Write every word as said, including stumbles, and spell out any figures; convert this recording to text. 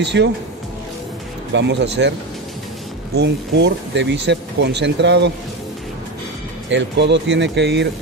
Vamos a hacer un curl de bíceps concentrado. El codo tiene que ir